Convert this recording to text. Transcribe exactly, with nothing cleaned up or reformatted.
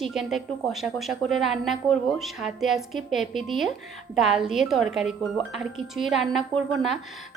চিকেনটা একটু কষা কষা করে রান্না করব, সাথে আজকে পেঁপে দিয়ে ডাল দিয়ে তরকারি করব, আর কিছুই রান্না করব না।